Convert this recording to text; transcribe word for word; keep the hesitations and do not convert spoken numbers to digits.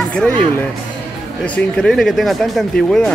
Increíble. Es increíble que tenga tanta antigüedad.